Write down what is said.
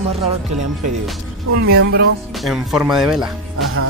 Más raro que le han pedido. Un miembro. En forma de vela. Ajá.